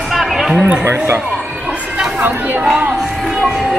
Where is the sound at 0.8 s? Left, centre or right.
Right.